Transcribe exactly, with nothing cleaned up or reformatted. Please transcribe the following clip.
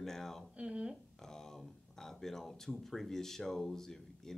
Now, Mm-hmm. um, I've been on two previous shows. If